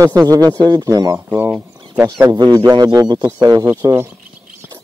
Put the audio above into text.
Jestem, że więcej ryb nie ma. To aż tak wyrybione byłoby to starorzecze.